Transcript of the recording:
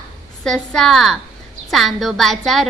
ससा. चांदोबाचा.